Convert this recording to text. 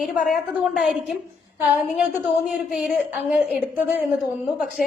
പറയാത്തത് കൊണ്ടായിരിക്കും നിങ്ങൾക്ക് തോന്നിയൊരു പേര് അങ്ങ് എടുത്തത് എന്ന് തോന്നുന്നു. പക്ഷെ.